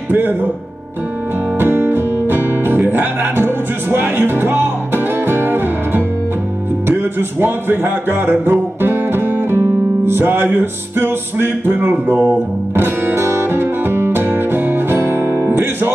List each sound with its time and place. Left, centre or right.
0.1 s speech: right
1.6 s music: right